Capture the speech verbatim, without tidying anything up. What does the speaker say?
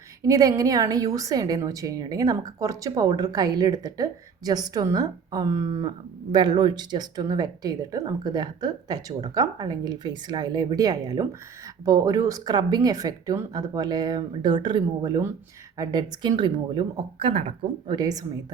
ഇനി ഇതെങ്ങനെയാണ് യൂസ് ചെയ്യേണ്ടതെന്ന് വെച്ച് കഴിഞ്ഞിട്ടുണ്ടെങ്കിൽ, നമുക്ക് കുറച്ച് പൗഡർ കയ്യിലെടുത്തിട്ട് ജസ്റ്റ് ഒന്ന് വെള്ളമൊഴിച്ച് ജസ്റ്റ് ഒന്ന് വെറ്റ് ചെയ്തിട്ട് നമുക്ക് ദേഹത്ത് തേച്ച് കൊടുക്കാം, അല്ലെങ്കിൽ ഫേസിലായാലും എവിടെയായാലും. അപ്പോൾ ഒരു സ്ക്രബിങ് എഫക്റ്റും അതുപോലെ ഡേർട്ട് റിമൂവലും ഡെഡ് സ്കിൻ റിമൂവലും ഒക്കെ നടക്കും ഒരേ സമയത്ത്.